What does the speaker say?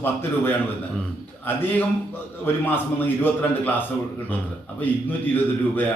10 രൂപയാണ് വരുന്നത്. അധികം ഒരു മാസം വന്ന് 22 ക്ലാസ് കിട്ടുന്നത്. അപ്പൊ 220 രൂപയാണ്.